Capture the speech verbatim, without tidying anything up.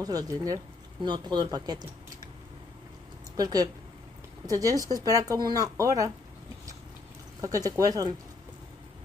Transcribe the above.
El dinero, no todo el paquete. Porque te tienes que esperar como una hora para que te cuezan.